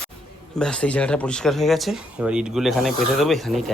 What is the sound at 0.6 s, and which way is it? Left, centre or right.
Speech, centre.